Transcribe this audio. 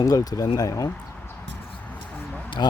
걸 드렸나요? 아.